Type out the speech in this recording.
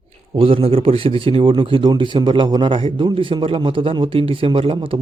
ओझर नगर परिषदेची निवडणूक ही 2 डिसेंबरला होणार आहे. 2 डिसेंबरला मतदान व 3 डिसेंबरला.